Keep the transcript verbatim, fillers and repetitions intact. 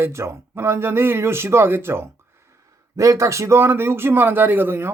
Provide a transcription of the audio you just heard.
했죠. 그러나 이제 내일 요 시도하겠죠. 내일 딱 시도하는데 육십만 원짜리거든요.